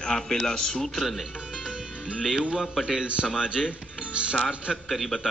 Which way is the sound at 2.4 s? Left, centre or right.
Right.